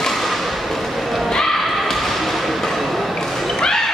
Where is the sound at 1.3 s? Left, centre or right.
Centre.